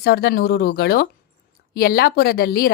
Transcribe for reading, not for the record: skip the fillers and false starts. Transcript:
1100 ರುಗಳು. ಯಲ್ಲಾಪುರದಲ್ಲಿ.